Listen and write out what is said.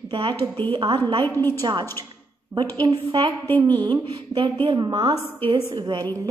that they are lightly charged, but in fact they mean that their mass is very